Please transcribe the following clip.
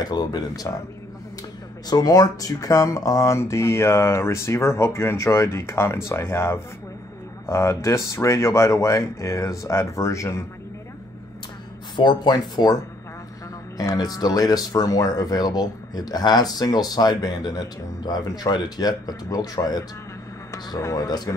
A little bit in time. So more to come on the receiver. Hope you enjoyed the comments I have. This radio, by the way, is at version 4.4, and it's the latest firmware available. It has single sideband in it, and I haven't tried it yet, but we'll try it. So that's going to